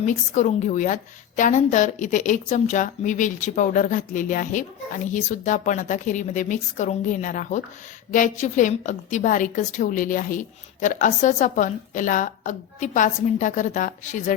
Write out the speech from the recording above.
Mix करून घेऊयात. त्यानंतर इथे 1 चमचा मी वेलची पावडर घातलेली आहे आणि ही सुद्धा आपण आता खीरीमध्ये मिक्स करून घेणार आहोत. गॅसची फ्लेम अगदी बारीकच ठेवलेली आहे. तर असंच आपण याला अगदी 5 मिनिटाकरता शिजत.